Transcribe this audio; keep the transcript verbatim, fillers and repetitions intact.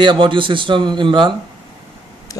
About your system, Imran?